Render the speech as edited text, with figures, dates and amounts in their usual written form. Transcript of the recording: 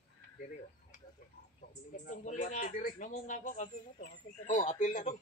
Dire oh. Katong buli na namunga ko apil mo to. Apil to. Oh, apil na dong.